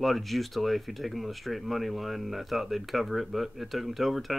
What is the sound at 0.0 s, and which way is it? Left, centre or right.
Speech, centre.